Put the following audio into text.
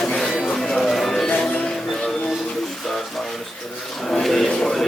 പരിശുദ്ധാത്മാവിന് സ്തുതി.